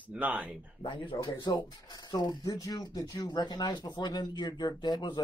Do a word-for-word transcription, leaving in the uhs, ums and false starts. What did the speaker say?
Nine. Nine years. Okay. So, so did you did you recognize before then your your dad was a